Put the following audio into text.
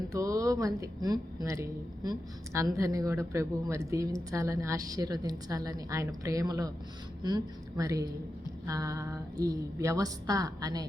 ఎంతోమంది మరి అందరినీ కూడా ప్రభు మరి దీవించాలని, ఆశీర్వదించాలని ఆయన ప్రేమలో మరి ఈ వ్యవస్థ అనే.